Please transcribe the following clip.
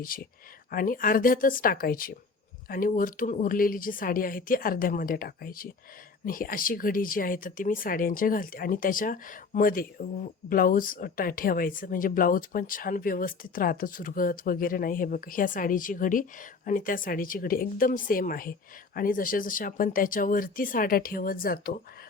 आणि अर्ध्यातच टाकायची आणि वरतून उरलेली जी साडी आहे ती अर्ध्यामध्ये टाकायची. आणि ही अशी घडी जी आहे तर ती मी साड्यांच्या घालते आणि त्याच्यामध्ये ब्लाऊज ठेवायचं, म्हणजे ब्लाऊज पण छान व्यवस्थित राहतं, चुरगळत वगैरे नाही. हे बघ, ह्या साडीची घडी आणि त्या साडीची घडी एकदम सेम आहे. आणि जशा जशा आपण त्याच्यावरती साड्या ठेवत जातो.